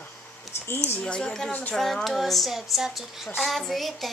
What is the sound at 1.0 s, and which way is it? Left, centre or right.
Speech, centre.